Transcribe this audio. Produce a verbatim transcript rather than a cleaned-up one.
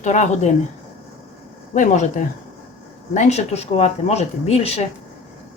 Півтора години. Ви можете менше тушкувати, можете більше.